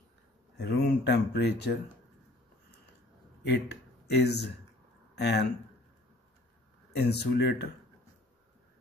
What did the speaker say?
Room temperature, it is an insulator.